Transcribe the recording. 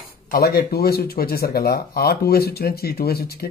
అలాగే 2-వే స్విచ్కి వచ్చేసరికల్లా ఆ 2-వే స్విచ్ నుంచి ఈ 2-వే స్విచ్కి.